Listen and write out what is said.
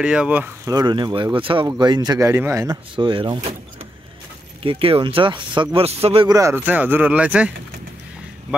गाडी अब लोड हुने भएको छ, अब गइन्छ गाडीमा हैन। सो हेरौँ के के हुन्छ। सकभर सबै कुराहरू चाहिँ हजुरहरूलाई चाहिँ।